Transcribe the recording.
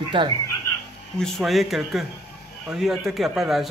L'hôpital pour soigner quelqu'un. On dit, tant qu'il n'y a pas d'argent.